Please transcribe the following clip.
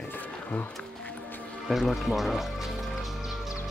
Well, better luck tomorrow.